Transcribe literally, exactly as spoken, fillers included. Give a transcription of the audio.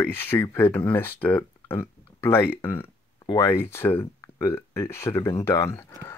Pretty stupid and missed a, a blatant way to that it should have been done.